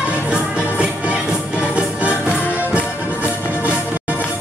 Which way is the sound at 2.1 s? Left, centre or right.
Left.